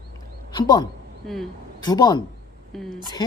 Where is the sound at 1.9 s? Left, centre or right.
Centre.